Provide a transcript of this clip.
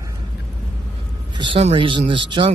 For some reason, this jungle.